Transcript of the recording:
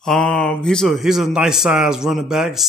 He's a nice size running back.